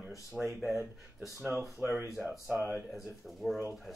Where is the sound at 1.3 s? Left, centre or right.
Right.